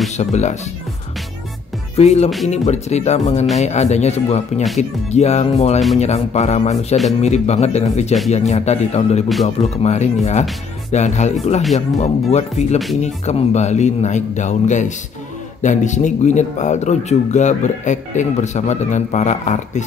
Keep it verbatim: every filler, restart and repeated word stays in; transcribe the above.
Sebelas. Film ini bercerita mengenai adanya sebuah penyakit yang mulai menyerang para manusia dan mirip banget dengan kejadian nyata di tahun dua ribu dua puluh kemarin ya. Dan hal itulah yang membuat film ini kembali naik daun, guys. Dan di sini Gwyneth Paltrow juga berakting bersama dengan para artis.